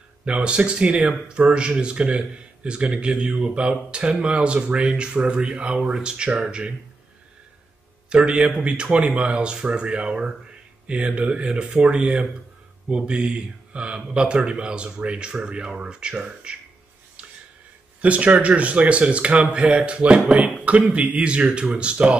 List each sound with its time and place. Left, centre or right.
0.2 s speech: right
8.1 s speech: centre
17.2 s a sound: centre
18.0 s speech: right